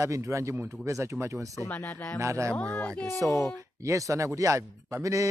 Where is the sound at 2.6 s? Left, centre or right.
Centre.